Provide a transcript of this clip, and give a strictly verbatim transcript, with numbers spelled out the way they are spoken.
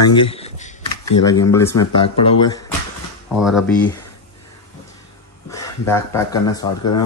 आएंगे। ये रहा गिम्बल, इसमें पैक पड़ा हुआ है और अभी बैग पैक करना स्टार्ट कर रहे हैं।